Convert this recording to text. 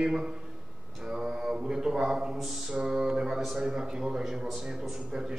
Bude to váha plus 91 kg, takže vlastně je to super.